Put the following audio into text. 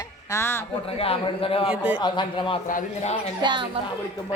ആ. പൊട്ടൻ ക്യാമറ എടുത്താലും അത് തന്നെ മാത്രം അതിങ്ങനെ ക്യാമറ. വിളിക്കുമ്പോ.